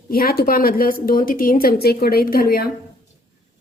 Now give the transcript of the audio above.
ह्या तुपामधलंच 2 ते 3 चमचे कढईत घालूया.